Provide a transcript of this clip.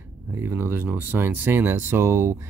even though there's no sign saying that. So